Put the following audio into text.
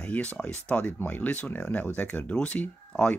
Yes, I studied my lesson. أنا أذاكر دروسي. I.